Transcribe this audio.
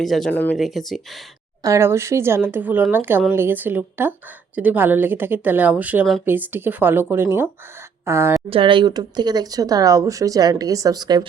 যার জন্য আমি রেখেছি। আর অবশ্যই জানাতে ভুলো না কেমন লেগেছে লুকটা। যদি ভালো লেগে থাকে তাহলে অবশ্যই আমার পেজটিকে ফলো করে নিও। আর যারা ইউটিউব থেকে দেখছো তারা অবশ্যই চ্যানেলটিকে সাবস্ক্রাইব।